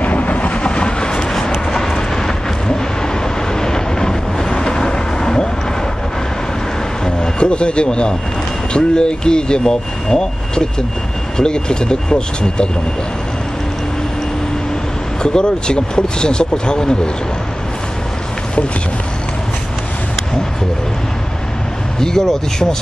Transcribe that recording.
어? 어? 그리고서 이제 뭐냐, black이 이제 뭐, pretend, black이 pretend close to me 딱 이러는 거야. 그거를 지금 politician support 하고 있는 거예요, 지금. Politician. 어? 그거를. 이걸 어디 human.